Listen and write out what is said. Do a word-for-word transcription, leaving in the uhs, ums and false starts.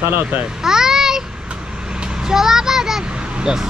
मसाला होता है। हाय। शोभा उधर। यस।